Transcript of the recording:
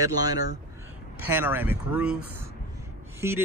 Headliner, panoramic roof, heated.